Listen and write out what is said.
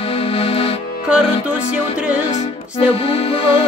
Kartus jau tris stebuklo.